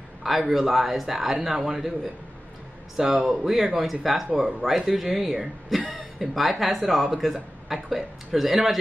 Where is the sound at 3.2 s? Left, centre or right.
Centre.